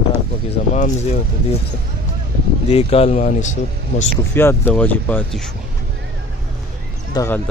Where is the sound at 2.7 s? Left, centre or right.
Left.